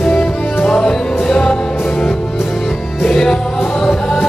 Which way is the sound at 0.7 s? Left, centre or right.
Centre.